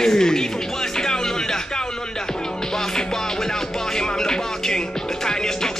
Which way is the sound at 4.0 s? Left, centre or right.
Centre.